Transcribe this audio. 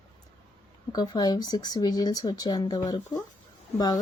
ఒక 5-6 విజిల్స్ వచ్చేంత వరకు బాగా.